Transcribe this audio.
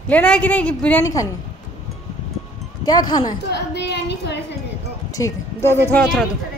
लेना है कि नहीं कि बिरयानी खानी है? क्या खाना है? तो बिरयानी थोड़ा सा दे दो। ठीक है, दो दो, थोड़ा थोड़ा दो।